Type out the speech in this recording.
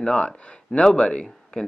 Not. Nobody can.